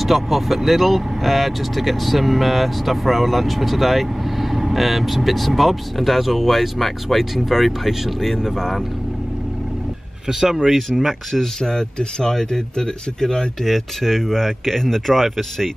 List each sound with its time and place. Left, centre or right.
0.0 s speech: centre
10.2 s speech: centre
11.3 s speech: centre
13.7 s speech: centre